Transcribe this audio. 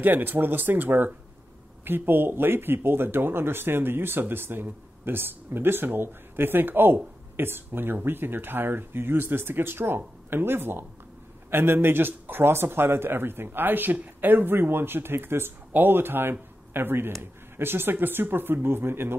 Again, it's one of those things where people, lay people that don't understand the use of this thing, this medicinal, they think, oh, it's when you're weak and you're tired, you use this to get strong and live long. And then they just cross-apply that to everything. Everyone should take this all the time, every day. It's just like the superfood movement in the